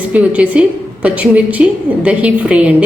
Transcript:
Recipe వచ్చేసి పచ్చిమిర్చి dahi fry అండి.